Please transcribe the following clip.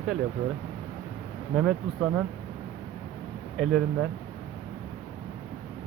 Yeterli yapıyorlar. Mehmet Usta'nın ellerinden.